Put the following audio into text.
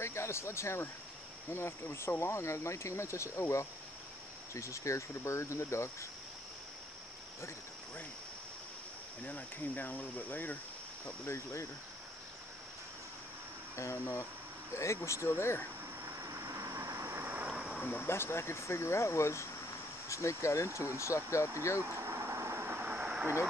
Got a sledgehammer. And after it was so long, I was 19 minutes, I said, oh well, Jesus cares for the birds and the ducks. Look at the debris. And then I came down a little bit later, a couple of days later, and the egg was still there. And the best I could figure out was the snake got into it and sucked out the yolk. We know.